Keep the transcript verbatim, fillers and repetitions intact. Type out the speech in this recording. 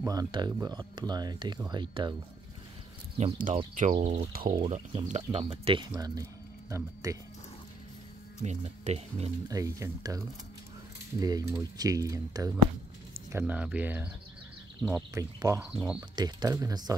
បានទៅបើអត់ផ្លែទេក៏ហីទៅខ្ញុំដោតចូលថូដាក់ខ្ញុំដាក់ដាំម្ទេសបាទនេះដាំម្ទេសមានម្ទេសមានអីចឹងទៅលាយមួយជីចឹងទៅបាទកាលណាវាងាប់ពេញប៉ោះងាប់ម្ទេសទៅវានៅសល់។